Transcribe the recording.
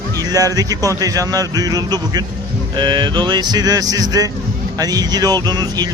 İllerdeki kontenjanlar duyuruldu bugün. Dolayısıyla siz de hani ilgili olduğunuz il